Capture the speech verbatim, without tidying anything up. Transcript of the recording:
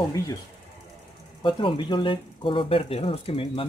Bombillos. Cuatro bombillos L E D color verde, son los que me, más